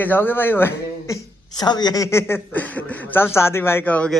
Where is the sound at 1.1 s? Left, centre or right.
Left.